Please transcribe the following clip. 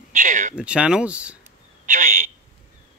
2, The channels. 3.